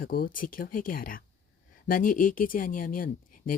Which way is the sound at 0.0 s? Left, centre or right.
Left.